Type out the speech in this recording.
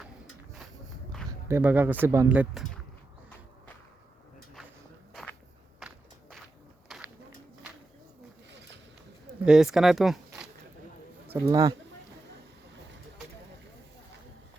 ते बघा कसे बांधलेत. येस का नाही तू? चल ना.